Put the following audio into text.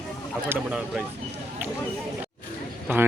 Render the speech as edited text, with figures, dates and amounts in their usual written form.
Affordable price.